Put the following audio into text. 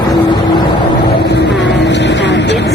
5 7.